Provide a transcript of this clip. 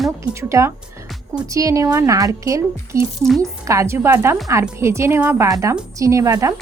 কিছুটা কুচিয়ে নেওয়া নারকেল, কিশমিশ, কাজু বাদাম আর ভেজে নেওয়া বাদাম, চিনে বাদাম।